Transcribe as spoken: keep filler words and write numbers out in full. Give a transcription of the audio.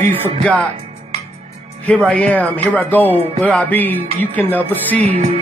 You forgot. Here I am, here I go, where I be, you can never see.